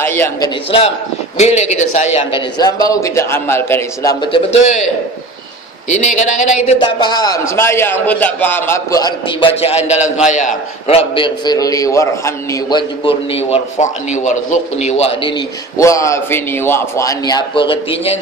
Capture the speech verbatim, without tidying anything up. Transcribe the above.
Sayangkan Islam. Bila kita sayangkan Islam, baru kita amalkan Islam betul-betul. Ini kadang-kadang kita tak faham. Semayang pun tak faham apa arti bacaan dalam semayang. Rabbighfirli warhamni wajburni warfa'ni warzuqni wahdini wa'afini wa'fu anni. Apa artinya?